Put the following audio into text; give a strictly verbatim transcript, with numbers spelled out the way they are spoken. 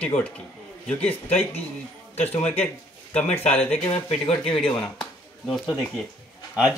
Petticoat की, जो कि कई कस्टमर के कमेंट्स आ रहे थे कि मैं पेटीकोट की वीडियो बनाऊं। दोस्तों देखिए आज।